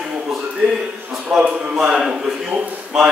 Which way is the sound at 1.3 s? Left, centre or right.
Centre.